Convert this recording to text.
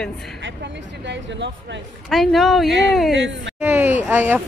I promised you guys jollof rice. I know, yes. Hey, I have.